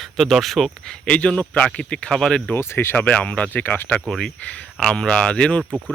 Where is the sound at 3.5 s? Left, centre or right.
Left.